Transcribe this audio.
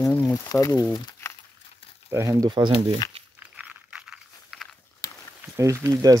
Muito, sabe, o terreno do fazendeiro. Mês de dezembro.